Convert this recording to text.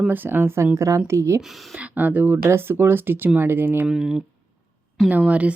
ಸಂಕ್ರಾಂತಿಗೆ ಅದು ಡ್ರೆಸ್ಗಳು ಸ್ಟಿಚ್ ಮಾಡಿದ್ದೀನಿ, ನವಾರಿ.